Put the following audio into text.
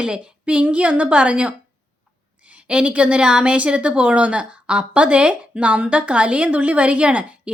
പിങ്കി ഒന്ന് പറഞ്ഞു എനിക്കൊന്ന് രാമേശ്വരത്ത് പോകണമെന്ന്. അപ്പതേ നന്ദ കലിയും തുള്ളി വരികയാണ്.